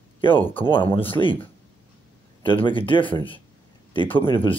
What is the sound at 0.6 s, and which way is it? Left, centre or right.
Speech, centre.